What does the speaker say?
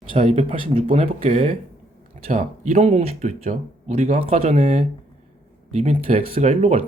자, 286번 해볼게. 자, 이런 공식도 있죠. 우리가 아까 전에 limit x가 1로 갈